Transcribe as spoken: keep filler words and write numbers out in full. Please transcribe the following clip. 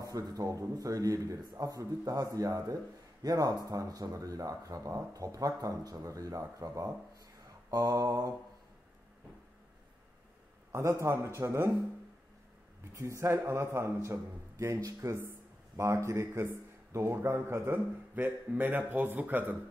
Afrodit olduğunu söyleyebiliriz. Afrodit daha ziyade yeraltı tanrıçalarıyla akraba, toprak tanrıçalarıyla akraba. Aa, ana tanrıçanın, bütünsel ana tanrıçanın genç kız, bakire kız, doğurgan kadın ve menopozlu kadın.